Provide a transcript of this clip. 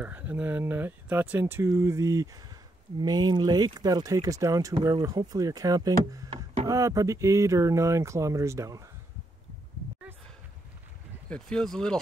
And then that's into the main lake that'll take us down to where we hopefully are camping, probably 8 or 9 kilometers down. It feels a little